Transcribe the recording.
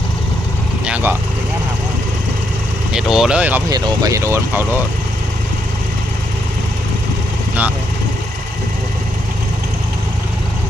ยังก็ เฮ็ดงาน 5 โมง เฮ็ดโอเลย เขาเฮ็ดโอก็เฮ็ดโอนำเขาโลดเนาะ